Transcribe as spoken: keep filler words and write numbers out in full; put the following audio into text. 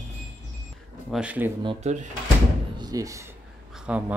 Вошли внутрь. Здесь хамам.